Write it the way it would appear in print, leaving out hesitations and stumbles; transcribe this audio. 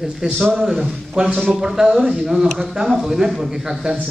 El tesoro de los cuales somos portadores y no nos jactamos, porque no es porque jactarse.